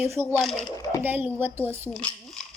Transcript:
ทุกวันเลยจะได้รู้ว่าตัวสูง